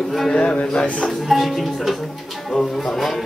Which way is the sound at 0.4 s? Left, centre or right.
Left.